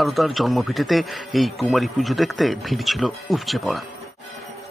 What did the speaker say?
সারদার জন্মভিটেতে এই কুমারী পুজো দেখতে ভিড় ছিল উপচে পড়া।